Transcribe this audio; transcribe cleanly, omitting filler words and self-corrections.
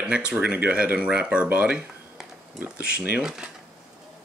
Next, we're going to go ahead and wrap our body with the chenille.